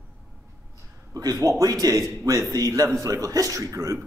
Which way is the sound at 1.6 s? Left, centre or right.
Right.